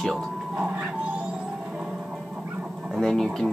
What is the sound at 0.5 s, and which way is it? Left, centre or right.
Cat, centre.